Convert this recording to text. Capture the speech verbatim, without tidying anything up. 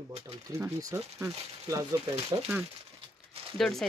Bottom three piece palazzo pant. ಹ್ಞೂ, ದೊಡ್ಡ.